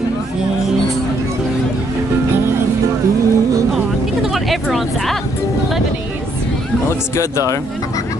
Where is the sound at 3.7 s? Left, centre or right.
Centre.